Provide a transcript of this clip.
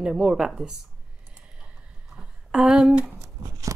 Know more about this.